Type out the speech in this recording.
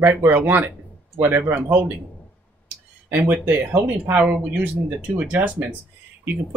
Right where I want it, whatever I'm holding. And with the holding power, we're using the two adjustments, you can put